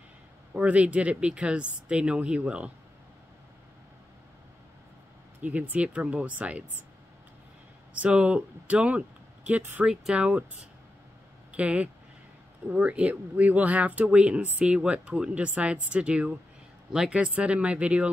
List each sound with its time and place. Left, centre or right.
0.5 s speech: right
5.4 s speech: right
7.9 s speech: right
9.6 s speech: right
10.1 s speech: right
11.5 s speech: right